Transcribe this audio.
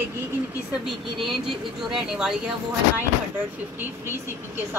इनकी सभी की रेंज जो रहने वाली है वो है 950 फ्री शिपिंग के साथ।